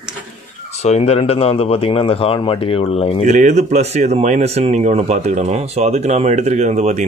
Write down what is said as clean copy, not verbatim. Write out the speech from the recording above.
So இந்த ரெண்டும் தான் வந்து பார்த்தீங்கன்னா இந்த ஹார்ன் மாட்டிருக்க லைன். இதில் எது ப்ளஸ் எது மைனஸ்ன்னு நீங்கள் ஒன்று பார்த்துக்கிடணும். ஸோ அதுக்கு நாம எடுத்துருக்கிறது வந்து பார்த்தீங்கன்னா